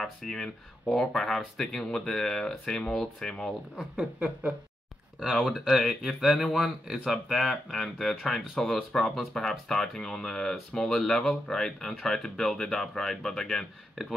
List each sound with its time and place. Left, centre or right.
0.0 s speech: centre
3.9 s speech: right
5.3 s speech: centre
8.6 s speech: centre
8.9 s speech: centre